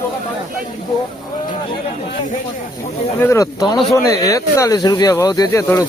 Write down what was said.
મિત્રો, 341 રૂપિયા ભાવ થયો છે. થોડુંક.